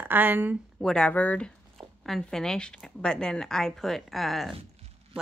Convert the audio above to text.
Unfinished, but then I put a